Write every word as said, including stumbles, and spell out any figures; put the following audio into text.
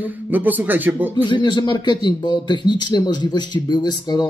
No posłuchajcie, bo... W dużej mierze marketing, bo techniczne możliwości były, skoro